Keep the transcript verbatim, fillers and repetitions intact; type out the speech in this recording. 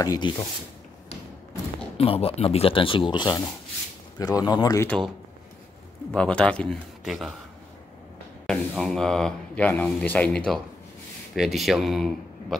Dito. Nab- nabigatan siguro sa ano. Pero normally ito, babatakin. Teka. Yan ang, uh, yan ang design nito. Pwede siyang.